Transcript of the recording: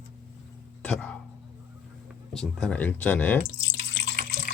테라. 진테라 일전에.